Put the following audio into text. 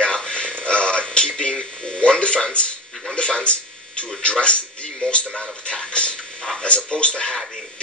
Keeping one defense to address the most amount of attacks, as opposed to having.